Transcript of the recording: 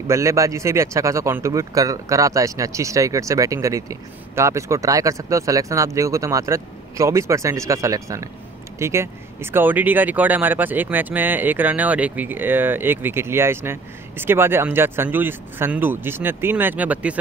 बल्लेबाजी से भी अच्छा खासा कंट्रीब्यूट करा था इसने, अच्छी स्ट्राइक रेट से बैटिंग करी थी। तो आप इसको ट्राई कर सकते हो। सिलेक्शन आप देखोगे तो मात्र 24% इसका सिलेक्शन है, ठीक है। इसका ODD का रिकॉर्ड है हमारे पास, एक मैच में 1 रन है और एक विकेट लिया है इसने। इसके बाद है अमजद संधू, जिसने 3 मैच में 32